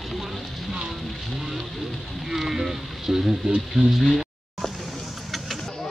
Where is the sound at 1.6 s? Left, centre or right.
Centre.